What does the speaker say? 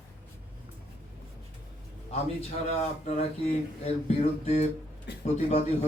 আমি ছাড়া আপনারা কি এর বিরুদ্ধে প্রতিবাদী?